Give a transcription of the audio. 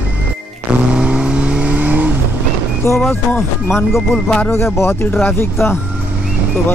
तो बस मानगो पुल पार हो गया, बहुत ही ट्रैफिक था। तो बस।